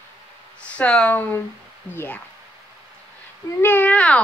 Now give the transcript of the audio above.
So, yeah. Now,